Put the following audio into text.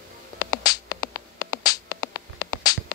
(no speech)